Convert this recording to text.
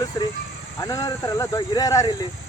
ಅಣ್ಣನವ್ರ ಇರ್ತಾರಲ್ಲ, ಹಿರಿಯರಾರ ಇಲ್ಲಿ.